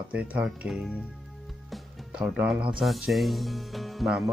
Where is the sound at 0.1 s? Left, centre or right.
Right.